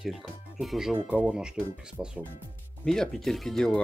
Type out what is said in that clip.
Петельку. Тут уже у кого на что руки способны. Я петельки делаю.